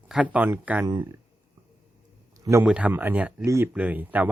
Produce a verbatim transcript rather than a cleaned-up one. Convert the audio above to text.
ขั้นตอนการ ลงมือทำอันเนี้ยรีบเลยแต่ว่า